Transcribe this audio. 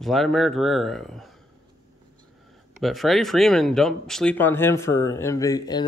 Vladimir Guerrero. But Freddie Freeman, don't sleep on him for NL